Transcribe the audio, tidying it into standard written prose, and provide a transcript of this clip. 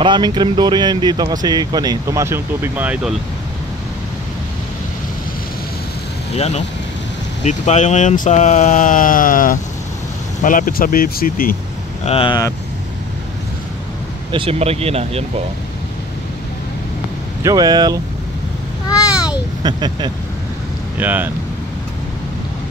Maraming cream dory ngayon dito kasi tumaas yung tubig mga idol. Ayan oh. Dito tayo ngayon sa malapit sa BF City at SM Marikina, yan po. Joel. Hi. Yan.